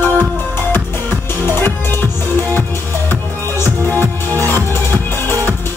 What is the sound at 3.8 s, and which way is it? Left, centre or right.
Music, left.